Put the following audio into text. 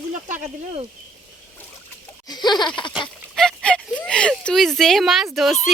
টাকা দিল। তুই যে মাছ ধরছিস।